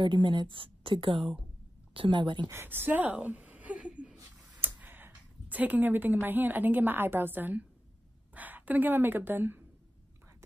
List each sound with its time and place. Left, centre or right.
0.0 s a woman's voice: right
2.5 s a sound: right
6.2 s a woman's voice: right